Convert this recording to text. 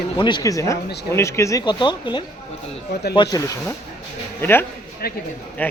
19 KG না? 19 KG কত বলেন? 4500 না? এটা একই দাম।